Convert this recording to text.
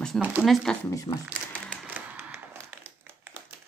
No, con estas mismas.